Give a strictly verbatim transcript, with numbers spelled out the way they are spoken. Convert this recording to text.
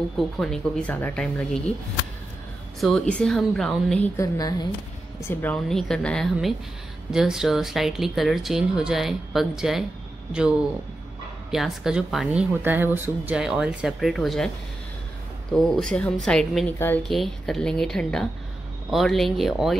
Cook होने को भी ज़्यादा टाइम लगेगी। सो, इसे हम ब्राउन नहीं करना है, इसे ब्राउन नहीं करना है हमें, just slightly colour change हो जाए, पक जाए, जो प्याज का जो पानी होता है वो सूख जाए, ऑयल सेपरेट हो जाए, तो उसे हम साइड में निकाल के कर लेंगे ठंडा। और लेंगे ऑयल।